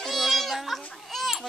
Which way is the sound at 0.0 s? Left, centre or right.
Centre.